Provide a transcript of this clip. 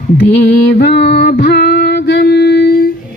దేవాభాగం.